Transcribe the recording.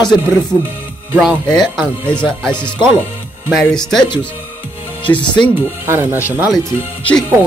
Has a beautiful brown hair and hazel eyes color. Marriage status, she's single and a nationality. She owns.